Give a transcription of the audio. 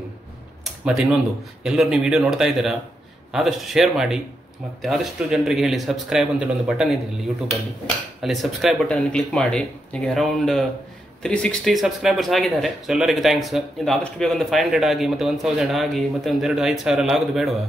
ಮತ್ತು ಇನ್ನೊಂದು, ಎಲ್ಲರೂ ನೀವು ವಿಡಿಯೋ ನೋಡ್ತಾ ಇದ್ದೀರಾ, ಆದಷ್ಟು ಶೇರ್ ಮಾಡಿ ಮತ್ತು ಆದಷ್ಟು ಜನರಿಗೆ ಹೇಳಿ. ಸಬ್ಸ್ಕ್ರೈಬ್ ಅಂತೇಳಿ ಒಂದು ಬಟನ್ ಇದೆ ಇಲ್ಲಿ ಯೂಟ್ಯೂಬಲ್ಲಿ, ಅಲ್ಲಿ subscribe button click ಮಾಡಿ. ಈಗ ಅರೌಂಡ್ 360 ಸಬ್ಸ್ಕ್ರೈಬರ್ಸ್ ಆಗಿದ್ದಾರೆ. ಸೊ ಎಲ್ಲರಿಗೂ thanks. ಇದು ಆದಷ್ಟು ಬೇಗ ಒಂದು 500 ಆಗಿ, ಮತ್ತು 1000 ಆಗಿ, ಮತ್ತು ಒಂದು 2-5 ಸಾವಿರ ಎಲ್ಲ ಆಗೋದು ಬೇಡವಾ?